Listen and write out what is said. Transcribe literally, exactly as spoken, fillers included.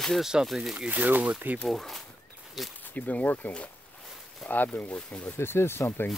This is something that you do with people that you've been working with, or I've been working with. This is something.